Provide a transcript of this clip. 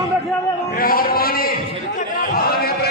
مہربانی۔